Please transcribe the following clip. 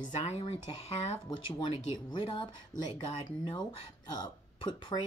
Desiring to have, what you want to get rid of, let God know. Put prayer.